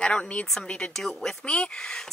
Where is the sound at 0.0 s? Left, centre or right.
Centre.